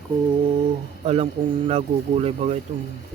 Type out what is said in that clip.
Ko alam kung nagugulay baga itong.